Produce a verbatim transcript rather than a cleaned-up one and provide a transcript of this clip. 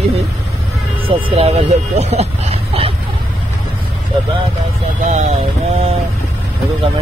Subscriber लोग को। सदा सदा। मेरे को कमेंट।